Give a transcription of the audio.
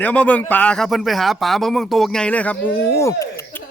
ดี๋ยวมาเบิ่งปลาครับเพิ่นไปหาปลาเบิ่งตัวใหญ่เลยครับโอ้โห